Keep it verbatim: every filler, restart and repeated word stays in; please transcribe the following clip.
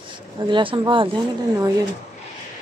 अगला संभाल देंगे तैनू।